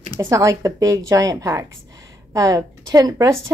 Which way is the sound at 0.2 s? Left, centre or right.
Right.